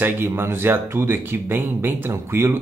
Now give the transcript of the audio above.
Consegue manusear tudo aqui bem, bem tranquilo.